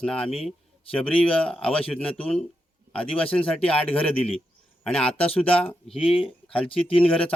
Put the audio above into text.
ना आम्ही शबरी आवास योजनेतून आदिवासींसाठी 8 घरं दिली आणि आतासुद्धा ही खालची 3 घरं.